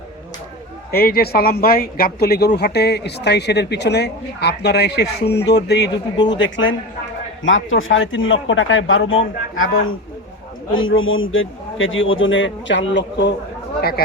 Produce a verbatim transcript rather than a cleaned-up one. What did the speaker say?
এই যে সালাম ভাই, গাবতলী গরুহাটে স্থায়ী শেডের পিছনে আপনারা এসে সুন্দর এই দুটো গরু দেখলেন, মাত্র সাড়ে তিন লক্ষ টাকায় বারো মন এবং পনেরো মন কেজি ওজনে চার লক্ষ টাকা।